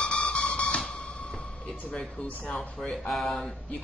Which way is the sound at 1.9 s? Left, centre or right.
Centre.